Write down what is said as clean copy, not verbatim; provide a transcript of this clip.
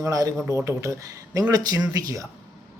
നിങ്ങളാരും കൊണ്ട് വോട്ട് വിട്ട് നിങ്ങൾ ചിന്തിക്കുക.